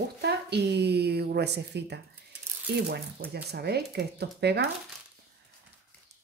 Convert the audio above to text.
Gusta y gruesecita. Y bueno, pues ya sabéis que estos pegan.